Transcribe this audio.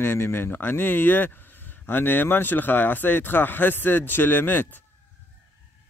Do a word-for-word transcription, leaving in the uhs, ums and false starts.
ממנו. אני אהיה הנאמן שלך, אעשה איתך חסד של אמת.